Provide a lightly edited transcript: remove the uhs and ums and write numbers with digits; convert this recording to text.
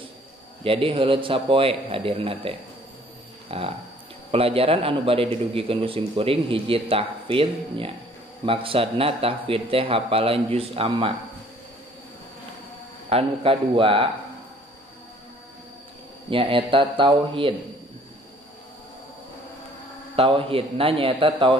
Jadi heuleut sapoe hadirna teh. Nah, pelajaran anu bade didugikeun ku sim kuring hiji tahfidz nya. Maksadna tahfidz teh hafalan juz amma. Anu kadua nyaeta tauhid. Tauhidna nyaeta.